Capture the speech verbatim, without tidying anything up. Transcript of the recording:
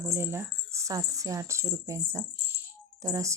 मागवलेला सातशे आठशे रुपयांचा. तर असे.